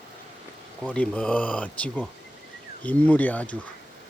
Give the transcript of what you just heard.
꼬리 멋지고 인물이 아주.